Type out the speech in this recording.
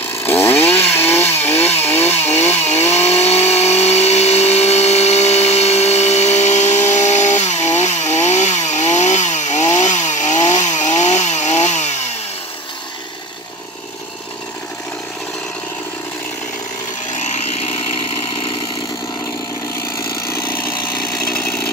(no speech)